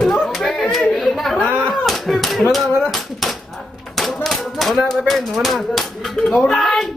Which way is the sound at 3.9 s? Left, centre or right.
Centre.